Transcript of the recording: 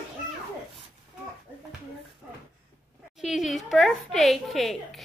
Cheesy's birthday cake.